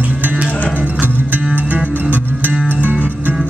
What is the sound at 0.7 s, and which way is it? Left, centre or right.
Music, right.